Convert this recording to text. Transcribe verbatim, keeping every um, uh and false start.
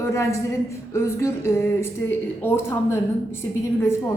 Öğrencilerin özgür işte ortamlarının, işte bilim üretimi